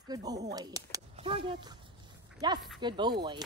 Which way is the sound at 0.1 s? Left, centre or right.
Centre.